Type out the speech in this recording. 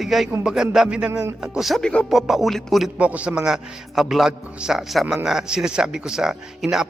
Kumbaga, ang dami nang, ako sabi ko po, paulit-ulit po ako sa mga vlog ko, sa mga sinasabi ko sa ina.